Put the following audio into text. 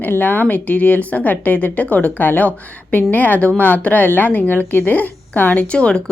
എല്ലാ മെറ്റീരിയൽസും കട്ട് ചെയ്തിട്ട് കൊടുക്കാമല്ലോ. പിന്നെ അതുമാത്രമല്ല, നിങ്ങൾക്കിത് കാണിച്ചു കൊടുക്കും.